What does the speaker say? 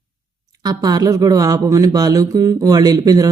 ఆ పార్లర్ కూడా ఆపమని బాలుకు వాళ్ళు వెళ్ళిపోయిన తర్వాత.